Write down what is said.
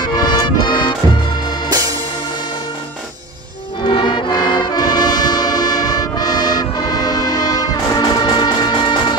(no speech)